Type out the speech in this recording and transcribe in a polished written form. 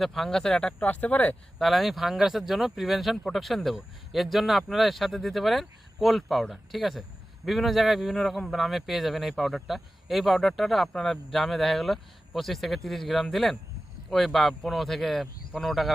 ফাঙ্গাসের অ্যাটাকটা আসতে পারে, তাহলে আমি ফাঙ্গাসের জন্য প্রিভেনশন প্রোটেকশন দেবো। এর জন্য আপনারা এর সাথে দিতে পারেন কোল্ড পাউডার, ঠিক আছে। বিভিন্ন জায়গায় বিভিন্ন রকম নামে পেয়ে যাবেন এই পাউডারটা। এই পাউডারটা আপনারা ড্রামে দেখা গেলো 25 থেকে 30 গ্রাম দিলেন, ওই বা 15 থেকে 15 টাকার।